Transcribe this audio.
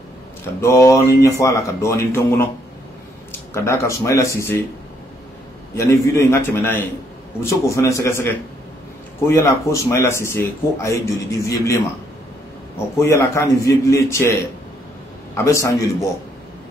Ka dɔɔni ɲɛfɔ a la, ka dɔɔni to n kɔnɔ, ka d'a kan Sumayila Sise, yanni vidéo in ka tɛmɛ n'a ye, u bɛ se k'o fana sɛgɛsɛgɛ ko yala ko Sumayila Sise ko a ye joli di Vieux Bilen ma? Ɔ, ko yala k'a ni Vieux Bilen cɛ a bɛ san joli bɔ?